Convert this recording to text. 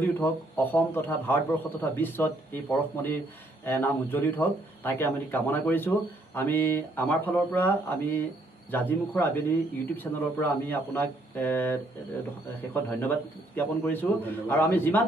উঠক, অসম তথা ভাৰতবৰ্ষ তথা বিশ্বত এই পৰশমণিৰ নাম উজ্জ্বলি উঠক, তাকে আমি কামনা কৰিছোঁ। আমি আমাৰ ফালৰ পৰা, আমি জাঁজীমুখৰ আবেলি ইউটিউব চেনেলৰ পৰা আমি আপোনাক শেষত ধন্যবাদ জ্ঞাপন কৰিছোঁ। আৰু আমি যিমান